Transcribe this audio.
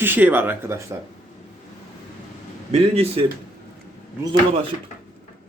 İki şey var arkadaşlar. Birincisi buzdolabı açıp.